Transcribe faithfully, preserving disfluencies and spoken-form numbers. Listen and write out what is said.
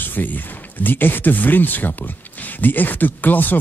Sfeer, die echte vriendschappen, die echte klasse.